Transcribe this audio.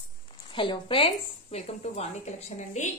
Hello friends, welcome to Vani collection అండి.